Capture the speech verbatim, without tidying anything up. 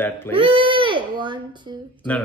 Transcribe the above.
That place. Wait, one, two. No, no.